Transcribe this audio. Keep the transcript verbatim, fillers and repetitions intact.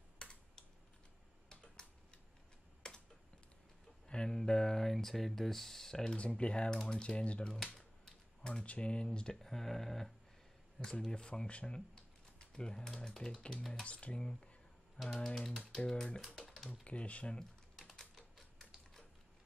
And uh, inside this I'll simply have on changed alone. On changed, uh, this will be a function. It will have, take in a string, uh, entered location.